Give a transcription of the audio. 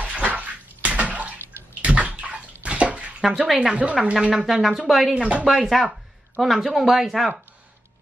Nằm xuống đây, nằm xuống, nằm nằm nằm nằm xuống bơi đi, nằm xuống bơi làm sao? Con nằm xuống con bơi làm sao?